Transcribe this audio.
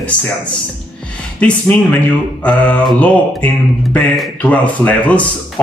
Cells. This means when you low in B12 levels,